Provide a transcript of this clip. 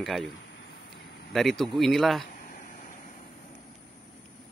Kayu. Dari tugu inilah.